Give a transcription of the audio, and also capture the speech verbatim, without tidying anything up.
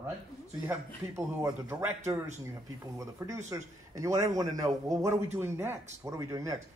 Right? So you have people who are the directors and you have people who are the producers, and you want everyone to know, well, what are we doing next? What are we doing next?